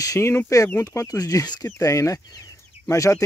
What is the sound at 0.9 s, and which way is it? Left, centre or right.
Speech, left.